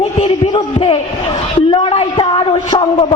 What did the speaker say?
নীতির বিরুদ্ধে লড়াইটা আরো সংঘবদ্ধ।